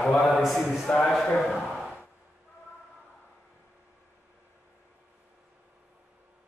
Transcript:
Agora a descida estática.